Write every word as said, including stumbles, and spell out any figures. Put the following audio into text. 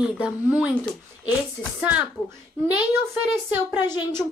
Muito. Esse sapo nem ofereceu pra gente um